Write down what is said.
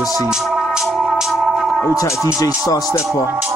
Legacy. Old tight DJ Star Steppa.